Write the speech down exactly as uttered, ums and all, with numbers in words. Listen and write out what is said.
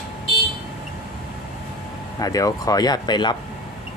อ่าเดี๋ยวขออนุญาตไปรับ